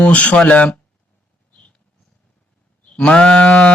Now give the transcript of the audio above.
মা।